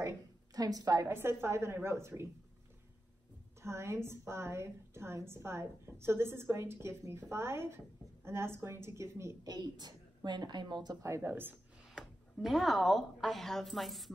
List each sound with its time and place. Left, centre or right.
0.6 s a woman's voice: right
1.0 s a woman's voice: right
3.6 s a woman's voice: right
9.4 s a woman's voice: right
11.0 s a woman's voice: right
12.0 s speech: centre